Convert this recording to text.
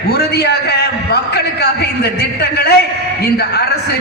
உறுதியாக மக்களுக்காக இந்த திட்டங்களை இந்த அரசு.